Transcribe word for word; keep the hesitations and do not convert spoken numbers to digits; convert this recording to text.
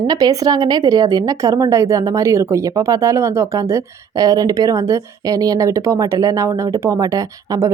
என்ன பேசுகிறாங்கன்னே தெரியாது. என்ன கருமண்டா இது, அந்த மாதிரி இருக்கும். எப்போ பார்த்தாலும் வந்து உட்காந்து ரெண்டு பேரும் வந்து நீ என்னை விட்டு போக மாட்டேல்ல, நான் உன்னை விட்டு போக மாட்டேன், நம்ம.